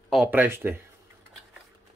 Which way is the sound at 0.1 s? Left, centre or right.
Centre.